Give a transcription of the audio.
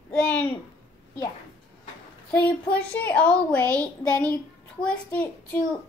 Then, yeah. So you push it all the way, then you twist it to